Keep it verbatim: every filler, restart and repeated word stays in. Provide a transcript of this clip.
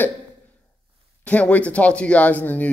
Can't wait to talk to you guys in the new